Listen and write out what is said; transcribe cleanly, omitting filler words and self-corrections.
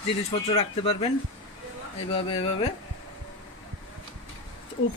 জিনিসপত্র রাখতে পারবেন এভাবে এভাবে।